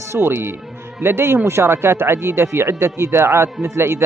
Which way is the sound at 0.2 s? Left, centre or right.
Right.